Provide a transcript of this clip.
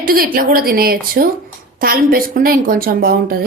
ఇట్లా కూడా తినేయచ్చు. తాలింపు వేసుకుంటే ఇంకొంచెం బాగుంటుంది.